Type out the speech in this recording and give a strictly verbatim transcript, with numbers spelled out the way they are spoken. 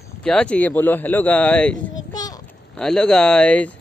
क्या चाहिए बोलो। Hello guys, hello guys.